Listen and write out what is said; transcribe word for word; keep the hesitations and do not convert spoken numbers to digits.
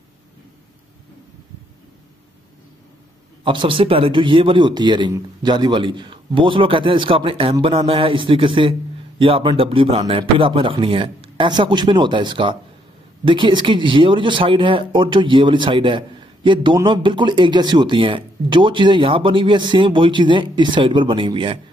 अब सबसे पहले जो ये वाली होती है रिंग जाली वाली, बहुत से लोग कहते हैं इसका आपने एम बनाना है इस तरीके से या आपने डब्ल्यू बनाना है फिर आपने रखनी है, ऐसा कुछ भी नहीं होता है इसका। देखिए इसकी ये वाली जो साइड है और जो ये वाली साइड है ये दोनों बिल्कुल एक जैसी होती हैं। जो चीज़ें यहाँ बनी हुई है सेम वही चीज़ें इस साइड पर बनी हुई हैं।